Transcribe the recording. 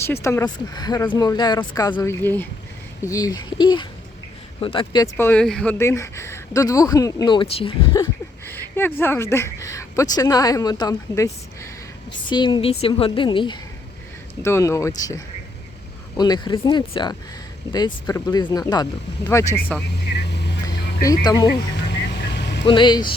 Щось там розмовляю, розказую їй. І отак 5,5 годин до 2 ночі. Як завжди, починаємо там десь в 7-8 годин і до ночі. У них різниця десь приблизно, да, 2 часа. І тому у неї.